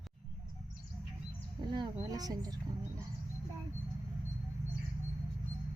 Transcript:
எல்லாம் வேலை செஞ்சுருக்காங்கல்ல.